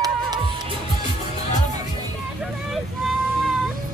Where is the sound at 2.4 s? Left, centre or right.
Centre.